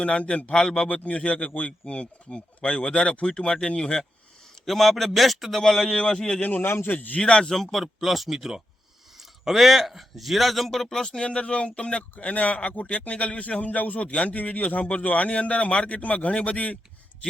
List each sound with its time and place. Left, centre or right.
0.0 s speech: left
0.6 s a man's voice: centre
1.0 s a man's voice: left
4.6 s a man's voice: centre
6.6 s a man's voice: left
6.8 s a man's voice: left
7.2 s speech: left
7.4 s a man's voice: centre
11.3 s speech: left
12.2 s a man's voice: left